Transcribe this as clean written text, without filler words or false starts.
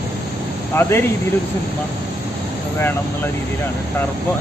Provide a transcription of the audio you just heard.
അതേ രീതിയിലൊരു സിനിമ വേണം എന്നുള്ള രീതിയിലാണ് ടർബോ.